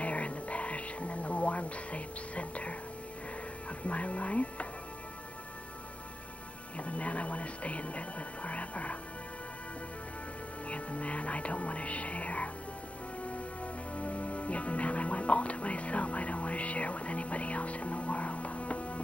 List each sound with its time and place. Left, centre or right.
0.0 s music: left
3.8 s music: left
6.8 s a sound: left
10.7 s music: left